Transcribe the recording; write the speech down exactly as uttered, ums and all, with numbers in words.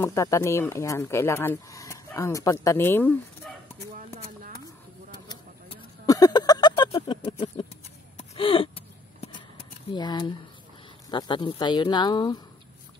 Magtatanim, ayan, kailangan ang pagtanim. Tiwala lang, sigurado patayan sa Ayan. Tatanim tayo ng